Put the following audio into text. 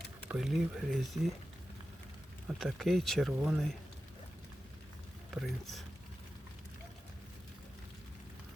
В пилі, в грязі. Отакий червоний принц.